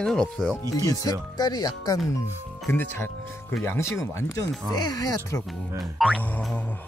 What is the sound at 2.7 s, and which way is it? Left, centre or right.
Speech, left.